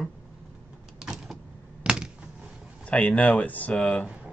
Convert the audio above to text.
That's how you know it's